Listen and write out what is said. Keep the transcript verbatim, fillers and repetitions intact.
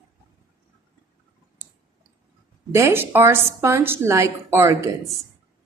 Dash are sponge-like organs.